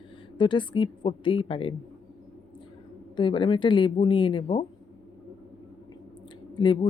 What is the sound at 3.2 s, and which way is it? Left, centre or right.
Speech, centre.